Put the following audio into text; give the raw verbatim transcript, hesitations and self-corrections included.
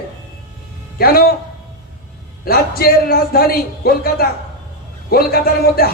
কেন? রাজ্যের রাজধানী কলকাতা, কলকাতার মধ্যে।